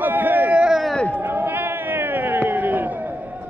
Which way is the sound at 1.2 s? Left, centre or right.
Right.